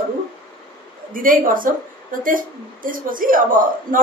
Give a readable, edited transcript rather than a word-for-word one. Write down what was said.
दिँदै गर्छौँ र त्यसपछि अब।